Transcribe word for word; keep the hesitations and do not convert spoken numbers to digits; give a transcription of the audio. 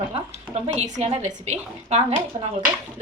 பார்க்கலாம். ரொம்ப ஈஸியான ரெசிபி. வாங்க, இப்போ நான் உங்களுக்கு.